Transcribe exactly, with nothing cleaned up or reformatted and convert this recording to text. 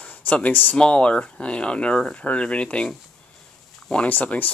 Something smaller. You know, I've never heard of anything wanting something.